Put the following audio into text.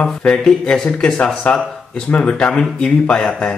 Fatty acid के साथ साथ इसमें विटामिन ई भी पाया जाता है।